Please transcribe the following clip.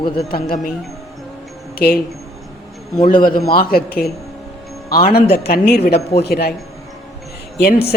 தங்கமே, கேள், முழுவதுமாக கேள். ஆனந்த கண்ணீர் விடப் போகிறாய். என்.